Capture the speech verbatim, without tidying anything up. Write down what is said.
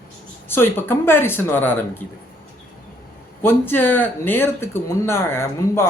So இப்போ comparison வர ஆரம்பிக்குது. கொஞ்ச நேரத்துக்கு முன்னாக முன்பாக.